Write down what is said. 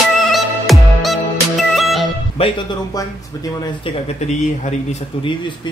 Baik tuan-tuan dan puan, seperti mana saya cakap kata tadi, hari ini satu review.